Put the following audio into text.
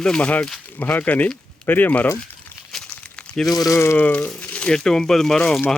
வந்து மகாகனி பெரிய மரம். இது ஒரு 8-9 மரம்.